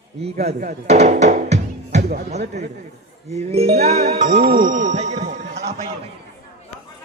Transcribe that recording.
ఈ కాదు, అదిగో మొదటి. ఈ. ఊ. పైకి పో, అలా పైకి.